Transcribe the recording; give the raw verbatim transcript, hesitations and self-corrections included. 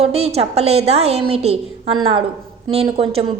చెప్పలేదా ఏమిటి? అన్నాడు. నేను కొంచెము.